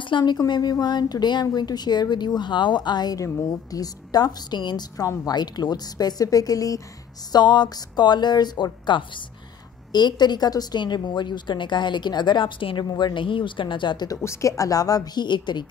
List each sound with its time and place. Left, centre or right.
0.0 s speech: left
0.4 s a woman's voice: left
3.4 s a woman's voice: left
7.3 s a woman's voice: left
9.9 s a woman's voice: left
14.0 s speech: left
15.2 s a woman's voice: left